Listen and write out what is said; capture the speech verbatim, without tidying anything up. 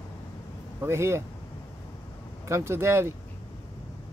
Over here. Come to daddy.